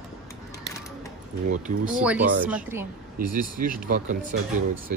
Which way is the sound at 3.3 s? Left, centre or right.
Right.